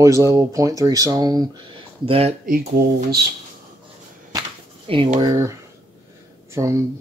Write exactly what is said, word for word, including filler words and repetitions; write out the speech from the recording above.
Noise level point three sone, that equals anywhere from